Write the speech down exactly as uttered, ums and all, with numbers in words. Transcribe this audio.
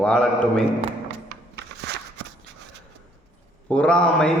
வாழட்டுமே. பொறாமை.